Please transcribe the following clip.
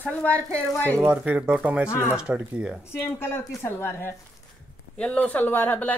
सलवार फिर वही। सलवार फिर बॉटम ऐसी मस्टर्ड की है, सेम कलर की सलवार है, येलो सलवार है, ब्लैक।